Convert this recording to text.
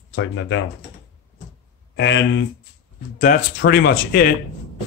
Tighten that down. And that's pretty much it.